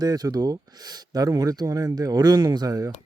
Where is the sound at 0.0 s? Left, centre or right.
Right.